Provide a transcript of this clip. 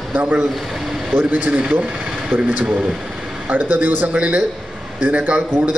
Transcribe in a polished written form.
നമ്മൾ ഒരുമിച്ച് നിൽക്കും, ഒരുമിച്ച് പോകും. അടുത്ത ദിവസങ്ങളിൽ ഇതിനേക്കാൾ കൂടുതൽ.